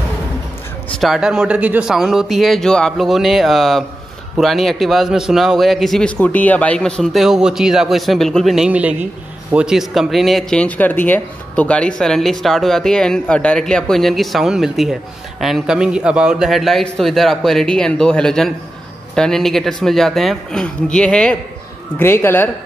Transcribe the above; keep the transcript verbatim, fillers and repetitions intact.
Starter motor की जो sound होती है, जो आप लोगों ने आ, पुरानी एक्टिवाज में सुना होगा या किसी भी स्कूटी या बाइक में सुनते हो, वो चीज़ आपको इसमें बिल्कुल भी नहीं मिलेगी। वो चीज़ कंपनी ने चेंज कर दी है। तो गाड़ी साइलेंटली स्टार्ट हो जाती है एंड डायरेक्टली आपको इंजन की साउंड मिलती है। And coming about the headlights, तो इधर आपको L E D and दो halogen turn indicators मिल जाते हैं। ये है ग्रे कलर।